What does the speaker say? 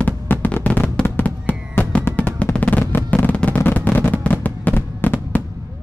(no speech)